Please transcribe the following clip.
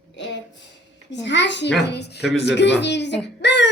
Evet. Biz her şeyi Heh, biliriz. temizledim ha. Gözlerimizi.